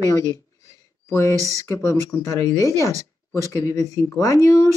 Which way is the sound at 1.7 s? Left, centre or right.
Left.